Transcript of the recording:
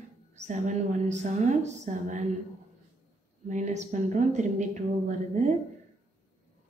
7 ones are 7. Minus பண்ணுறோம், திரும்பி 2 வருது.